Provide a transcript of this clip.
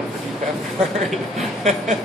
Pretty peppered.